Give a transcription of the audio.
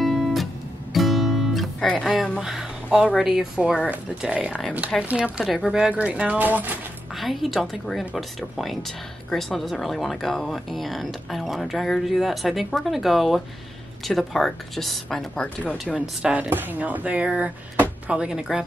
All right, I am all ready for the day. I am packing up the diaper bag right now. I don't think we're gonna go to Cedar Point. Gracelyn doesn't really want to go, and I don't want to drag her to do that. So I think we're gonna go to the park, just find a park to go to instead and hang out there. Probably gonna grab